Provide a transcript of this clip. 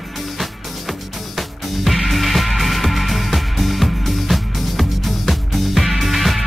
(no speech)